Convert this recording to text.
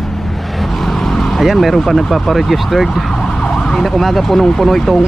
Ayan, mayroon pa nagpaparegistered. Ay, umaga punong-puno itong